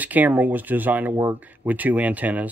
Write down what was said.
This camera was designed to work with two antennas.